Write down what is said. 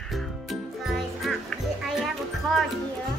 Guys, I have a card here.